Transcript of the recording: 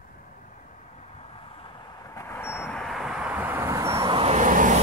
(no speech)